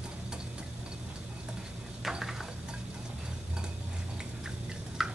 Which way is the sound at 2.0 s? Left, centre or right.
Centre.